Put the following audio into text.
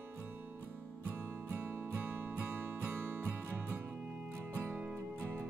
(no speech)